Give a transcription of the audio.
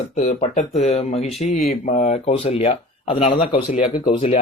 பட்டத்து மகிஷி கௌசல்யா. அதனாலதான் கௌசல்யாக்கு கௌசல்யா.